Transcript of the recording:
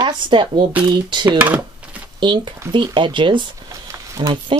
Last step will be to ink the edges, and I think